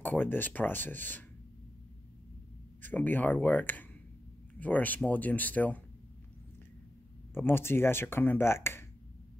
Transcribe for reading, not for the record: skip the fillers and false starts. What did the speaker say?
Record this process. It's gonna be hard work. We're a small gym still, but most of you guys are coming back.